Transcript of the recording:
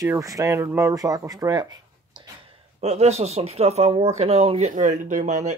Your standard motorcycle straps. But this is some stuff I'm working on, getting ready to do my next.